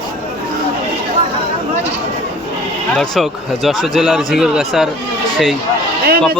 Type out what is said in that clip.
দর্শক, যশোর জেলার ঝিকরগাছার সেই।